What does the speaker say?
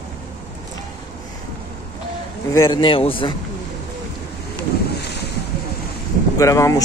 Verneuza. Gravamos.